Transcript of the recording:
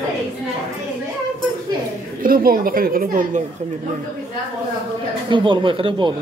Cadê o bolo da Camila? Cadê o bolo da Camila, mãe? Cadê o bolo, mãe? Cadê o bolo?